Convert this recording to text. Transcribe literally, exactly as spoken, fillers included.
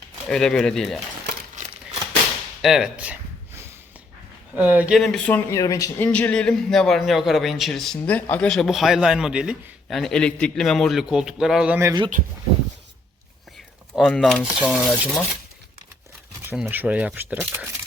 Öyle böyle değil yani. Evet. Ee, gelin bir son arabanın için inceleyelim. Ne var ne yok arabanın içerisinde. Arkadaşlar, bu Highline modeli. Yani elektrikli memorili koltuklar arada mevcut. Ondan sonracıma şunu da şuraya yapıştırarak.